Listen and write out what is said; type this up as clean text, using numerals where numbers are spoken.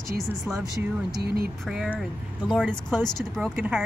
Jesus loves you, and do you need prayer? And the Lord is close to the brokenhearted.